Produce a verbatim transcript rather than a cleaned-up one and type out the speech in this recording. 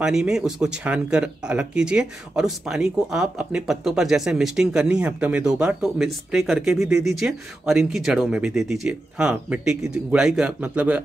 पानी में, उसको छान कर अलग कीजिए और उस पानी को आप अपने पत्तों पर जैसे मिस्टिंग करनी है हफ्ते में दो बार, तो स्प्रे करके भी दे दीजिए और इनकी जड़ों में भी दे दीजिए। हाँ, मिट्टी की गुड़ाई का मतलब।